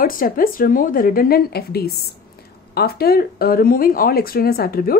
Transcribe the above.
Third step is remove the redundant FDs. After removing all extraneous attributes,